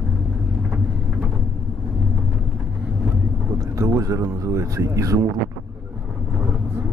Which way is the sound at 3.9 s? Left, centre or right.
Right.